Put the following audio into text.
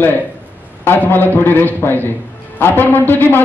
आज मला थोडी रेस्ट पाहिजे. आपण म्हणतो की.